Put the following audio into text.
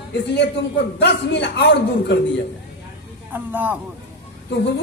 इसलिए तुमको 10 मील और दूर कर दिया। अल्लाह। तो।